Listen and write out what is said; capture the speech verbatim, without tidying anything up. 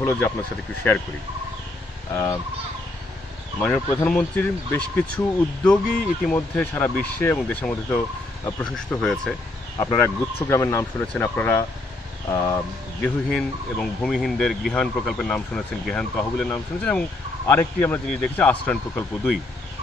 হলো যে আপনার সাথে একটু শেয়ার করি। মাননীয় প্রধানমন্ত্রীর বেশ কিছু উদ্যোগই ইতিমধ্যে সারা বিশ্বে এবং দেশের মধ্যে তো প্রশংসিত হয়েছে। আপনারা গুচ্ছ গ্রামের নাম শুনেছেন, আপনারা গৃহহীন এবং ভূমিহীনদের গৃহায়ণ প্রকল্পের নাম শুনেছেন, গৃহায়ণ তহবিলের নাম শুনেছেন, এবং আরেকটি আমরা জিনিস দেখেছি আশ্রয়ণ প্রকল্প দুই।